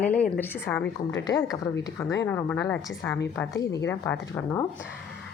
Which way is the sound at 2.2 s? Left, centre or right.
Centre.